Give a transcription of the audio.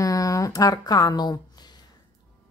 аркану.